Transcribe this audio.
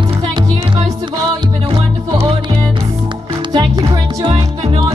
To thank you most of all, you've been a wonderful audience. Thank you for enjoying the North.